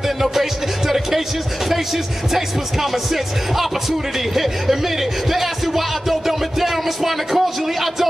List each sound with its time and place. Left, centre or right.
0.2 s music: centre
2.3 s music: centre
5.3 s music: centre